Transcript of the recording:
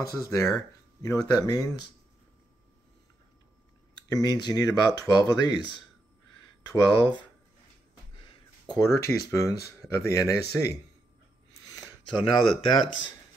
Ounces there. You know what that means? It means you need about 12 of these. 12 quarter teaspoons of the NAC. So now that that's